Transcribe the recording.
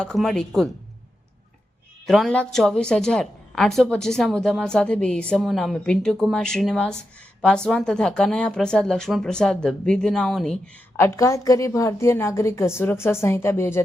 મળી કુલ 3,24,825ના મુદ્દામાલ સાથે બે ઈસમો નામે પિન્ટુકુમાર શ્રીનિવાસ પાસવાન તથા કનૈયા પ્રસાદ લક્ષ્મણ પ્રસાદ બિદનાઓની અટકાયત કરી ભારતીય નાગરિક સુરક્ષા સંહિતા 2000.